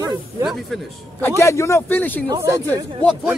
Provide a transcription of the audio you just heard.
Let me finish. Again, you're not finishing your sentence. What point?